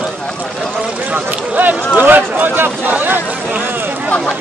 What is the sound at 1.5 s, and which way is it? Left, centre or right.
Speech, right.